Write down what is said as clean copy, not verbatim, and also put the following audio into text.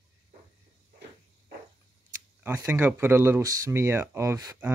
I think I'll put a little smear of